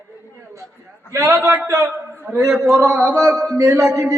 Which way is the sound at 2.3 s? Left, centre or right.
Right.